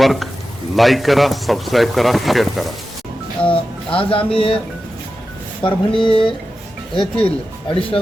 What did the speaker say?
Work like करा, subscribe करा, share करा. आज आम्ही परभणी येथील ॲडिशनल.